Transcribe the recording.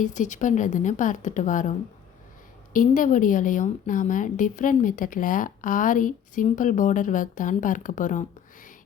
Stitch பண்ணுறதுன்னு பார்த்துட்டு வரோம். இந்த வீடியோலையும் நாம் டிஃப்ரெண்ட் மெத்தடில் ஆரி simple border work தான் பார்க்க போகிறோம்.